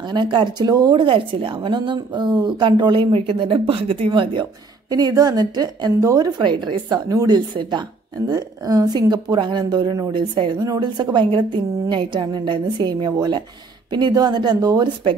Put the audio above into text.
അങ്ങനെ കരച്ചിലോട് കരച്ചിൽ. അവനൊന്നും കൺട്രോൾ ചെയ്യുമ്പോഴേക്കും തന്നെ പകുതി മതിയാവും. പിന്നെ ഇത് വന്നിട്ട് എന്തോ ഒരു ഫ്രൈഡ് റൈസാണ്, നൂഡിൽസ് കേട്ടാ, എന്ത് സിംഗപ്പൂർ അങ്ങനെ എന്തോ ഒരു നൂഡിൽസ് ആയിരുന്നു. നൂഡിൽസൊക്കെ ഭയങ്കര തിന്നായിട്ടാണ് ഉണ്ടായിരുന്നത്, സേമിയ പോലെ. പിന്നെ ഇത് വന്നിട്ട് എന്തോ ഒരു